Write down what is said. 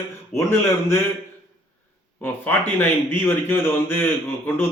1லேருந்து 49B வரைக்கும் இதை வந்து கொண்டு.